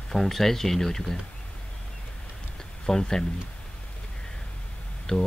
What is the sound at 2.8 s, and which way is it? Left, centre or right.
Speech, centre.